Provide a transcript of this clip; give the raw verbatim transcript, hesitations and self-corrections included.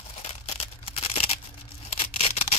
(no speech)